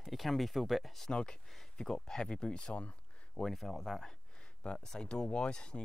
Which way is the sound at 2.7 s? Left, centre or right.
Left.